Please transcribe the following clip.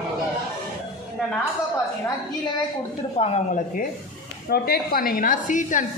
இந்த நாப்பை பார்த்தீங்கன்னா கீழவே கொடுத்துருப்பாங்க உங்களுக்கு. ரொட்டேட் பண்ணிங்கன்னா சீட் அண்ட்